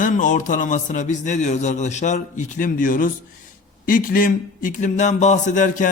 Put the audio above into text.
Ortalamasına biz ne diyoruz arkadaşlar? İklim diyoruz. İklimden bahsederken